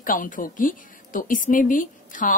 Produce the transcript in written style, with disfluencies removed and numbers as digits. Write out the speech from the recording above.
Count होगी। तो इसमें भी हाफ।